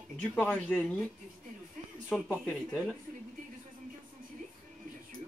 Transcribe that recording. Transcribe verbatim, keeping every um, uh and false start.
Du port H D M I sur le port Péritel.